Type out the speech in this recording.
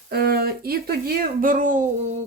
І тоді беру.